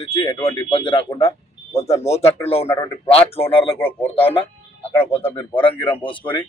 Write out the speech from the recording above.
ఎటువంటి ఇబ్బంది రాకుండా కొంత లోతట్టులో ఉన్నటువంటి ప్లాట్ల ఓనర్లకు కూడా కోరుతా ఉన్నా, అక్కడ కొంత మీరు బొరంగిరం పోసుకొని.